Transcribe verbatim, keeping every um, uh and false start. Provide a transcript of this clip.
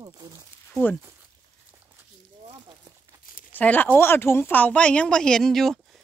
พูน ใส่ละโอ้เอาถุงเฝ้าไว้ยังบ่เห็นอยู่